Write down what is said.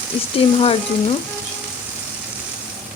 Steam হওয়ার জন্য।